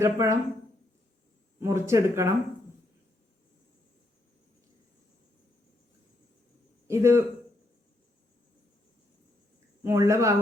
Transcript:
നേന്ത്രപ്പഴം മുറിച്ചെടുക്കണം. ഇത് മുകളിലെ ഭാഗം.